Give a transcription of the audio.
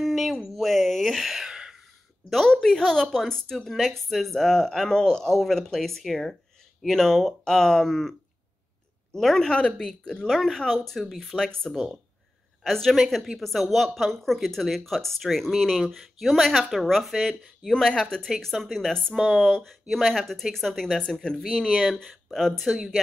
Anyway, don't be hung up on stupid. Next is I'm all over the place here. You know, learn how to be flexible. As Jamaican people say, walk punk crooked till you cut straight, meaning you might have to rough it. You might have to take something that's small. You might have to take something that's inconvenient until you get